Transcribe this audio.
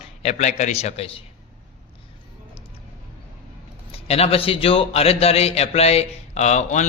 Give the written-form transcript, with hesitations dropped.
Apply કરી શકે છે. એના પછી જો અરજદારે એપ્લાય ઓનલાઈન.